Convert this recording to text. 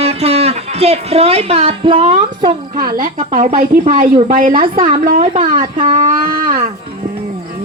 คา 700 บาทพร้อมส่งค่ะ และกระเป๋าใบที่พายอยู่ใบละ 300 บาทค่ะ